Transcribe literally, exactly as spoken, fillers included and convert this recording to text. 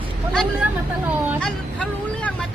เขารู้เรื่องมาตลอด ท่านเขารู้เรื่องมา